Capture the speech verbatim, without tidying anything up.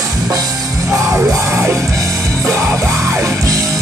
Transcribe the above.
All right, survive.